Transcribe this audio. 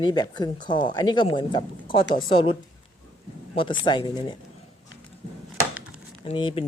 นี่แบบครึ่งข้อ อันนี้ก็เหมือนกับข้อต่อโซ่รถ มอเตอร์ไซค์เลยนะเนี่ย อันนี้เป็น